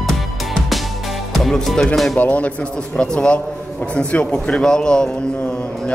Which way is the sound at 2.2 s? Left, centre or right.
Left.